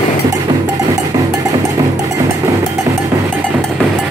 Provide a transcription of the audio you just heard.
(no speech)